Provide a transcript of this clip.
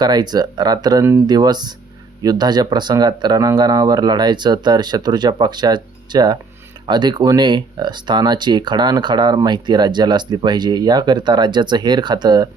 करायचं, रात्रंदिवस युद्धाच्या प्रसंगात रणांगणावर लढायचं तर शत्रूच्या पक्षाच्या अधिक उणे स्थानाची खडानखडा माहिती राज्याला असली पाहिजे. याकरिता राज्याचं हेर खातं.